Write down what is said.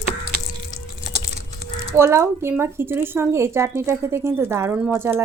পোলাও কিংবা খিচুড়ির সঙ্গে এই চাটনিটা খেতে কিন্তু দারুণ মজা লাগে।